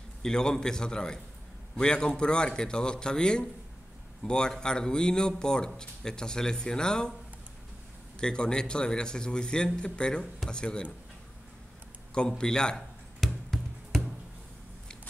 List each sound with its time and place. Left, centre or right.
0.2 s a man's voice: centre
8.2 s a man's voice: centre
12.1 s music: centre